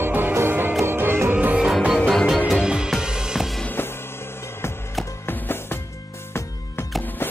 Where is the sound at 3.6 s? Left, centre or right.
Left.